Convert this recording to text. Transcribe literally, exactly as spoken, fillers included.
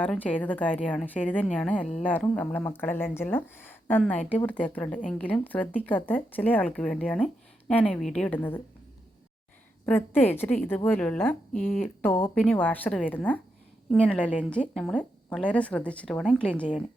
എല്ലാവരും ചെയ്തത് കാര്യമാണ്, ശരി തന്നെയാണ്. എല്ലാവരും നമ്മളെ മക്കളെ ലഞ്ചെല്ലാം നന്നായിട്ട് വൃത്തിയാക്കലുണ്ട്. എങ്കിലും ശ്രദ്ധിക്കാത്ത ചില ആൾക്ക് വേണ്ടിയാണ് ഞാൻ ഈ വീഡിയോ ഇടുന്നത്. പ്രത്യേകിച്ചിട്ട് ഇതുപോലുള്ള ഈ ടോപ്പിന് വാഷർ വരുന്ന ഇങ്ങനെയുള്ള ലഞ്ച് നമ്മൾ വളരെ ശ്രദ്ധിച്ചിട്ട് വേണം ക്ലീൻ ചെയ്യാൻ.